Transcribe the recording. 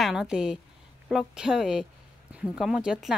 No tes plaub khawb es koj muab cov dlaaj.